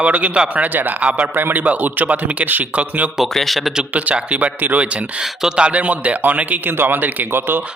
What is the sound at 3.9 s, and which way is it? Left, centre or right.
Speech, right.